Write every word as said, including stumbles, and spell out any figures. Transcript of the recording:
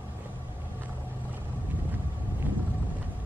(no speech)